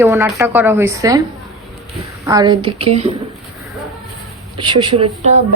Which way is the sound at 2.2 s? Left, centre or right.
Centre.